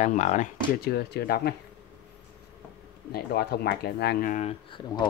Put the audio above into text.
Đang mở này, chưa đóng này. Đấy, đo thông mạch là đang đồng hồ.